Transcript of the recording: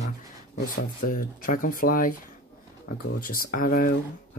We also have the dragonfly, a gorgeous arrow, a